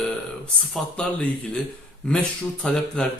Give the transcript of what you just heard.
Sıfatlarla ilgili meşru talepler.